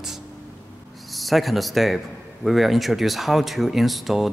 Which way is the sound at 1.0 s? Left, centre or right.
Centre.